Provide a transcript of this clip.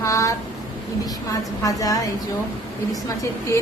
ভাত, ইলিশ মাছ ভাজা, এই যে ইলিশ মাছের তেল।